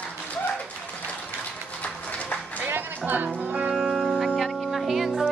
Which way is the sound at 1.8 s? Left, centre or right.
Left.